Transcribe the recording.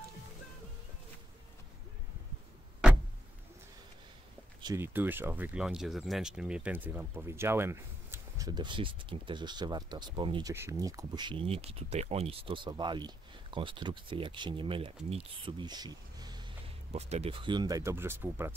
Czyli tu już o wyglądzie zewnętrznym mniej więcej Wam powiedziałem. Przede wszystkim też jeszcze warto wspomnieć o silniku, bo silniki tutaj oni stosowali konstrukcję, jak się nie mylę, Mitsubishi, bo wtedy w Hyundai dobrze współpracowali.